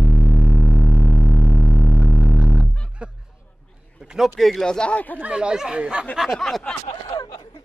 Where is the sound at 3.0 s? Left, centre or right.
Right.